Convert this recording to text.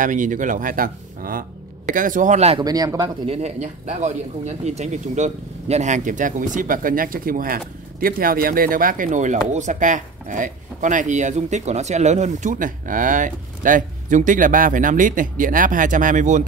30.000 cho cái lẩu 2 tầng. Đó. Các số hotline của bên em các bác có thể liên hệ nhé. Đã gọi điện không nhắn tin tránh việc trùng đơn. Nhận hàng kiểm tra cùng với ship và cân nhắc trước khi mua hàng. Tiếp theo thì em lên cho bác cái nồi lẩu Osaka. Đấy. Con này thì dung tích của nó sẽ lớn hơn một chút này. Đấy. Đây, dung tích là 3,5 lít này, điện áp 220V.